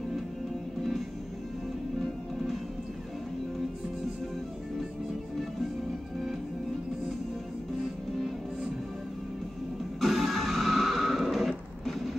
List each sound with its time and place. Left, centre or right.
9.9 s music: centre